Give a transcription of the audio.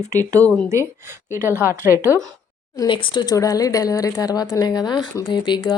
52 ఉంది foetal heart rate. Next చూడాలి, delivery తర్వాతనే కదా బేబీ.